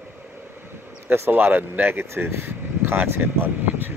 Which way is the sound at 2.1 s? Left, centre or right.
Right.